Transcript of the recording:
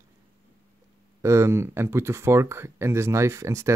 And put the fork in this knife instead.